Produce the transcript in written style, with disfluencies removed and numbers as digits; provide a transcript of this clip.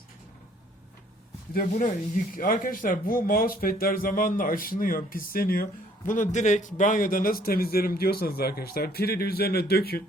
Bir de bunu arkadaşlar, bu mousepad'ler zamanla aşınıyor, pisleniyor. Bunu direkt banyoda nasıl temizlerim diyorsanız arkadaşlar, Pril'i üzerine dökün.